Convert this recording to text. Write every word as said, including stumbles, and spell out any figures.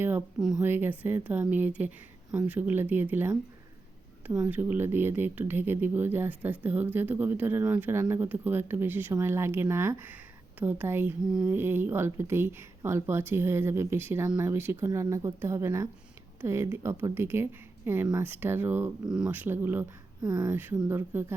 হয়ে গেছে। তো আমি এই যে মাংসগুলো দিয়ে দিলাম। তো মাংসগুলো দিয়ে দিয়ে একটু ঢেকে দিব যে আস্তে আস্তে হোক, যেহেতু কবিতরের মাংস রান্না করতে খুব একটা বেশি সময় লাগে না, তো তাই এই অল্পতেই অল্প আঁচেই হয়ে যাবে, বেশি রান্না বেশিক্ষণ রান্না করতে হবে না। তো এ অপরদিকে মাছটারও মশলাগুলো সুন্দর।